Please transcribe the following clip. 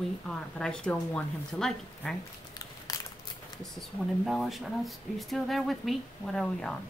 We are, but I still want him to like it, right? This is one embellishment. Are you still there with me? What are we on?